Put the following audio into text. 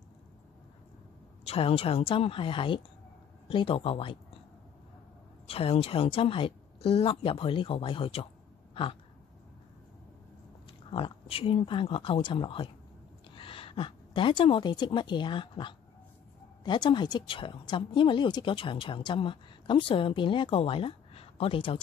長長針係喺呢度個位，長長針係凹入去呢個位去做吓。好啦，穿翻個鈎針落去。嗱，第一針我哋織乜嘢啊？嗱，第一針係織長針，因為呢度織咗長長針啊。咁上邊呢一個位啦，我哋就。